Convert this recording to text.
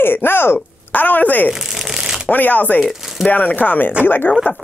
it. No, I don't want to say it. One of y'all say it down in the comments. You like, girl, what the